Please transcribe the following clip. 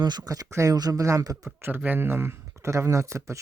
Szukać kleju, żeby lampę podczerwienną, która w nocy.